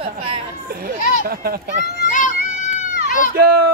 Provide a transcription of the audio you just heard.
Let's go!